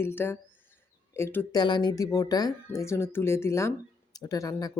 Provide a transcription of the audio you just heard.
তিলটা একটু তেলানি দিব ওটা, এই জন্য তুলে দিলাম। ওটা রান্না।